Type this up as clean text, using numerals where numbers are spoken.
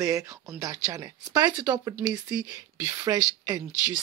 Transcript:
There on that channel. Spice it up with Missy, be fresh and juicy.